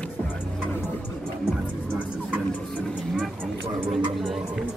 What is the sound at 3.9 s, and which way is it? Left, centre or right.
Music, centre.